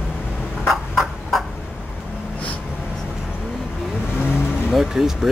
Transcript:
Look, he's